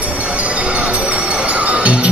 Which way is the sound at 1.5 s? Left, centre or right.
Right.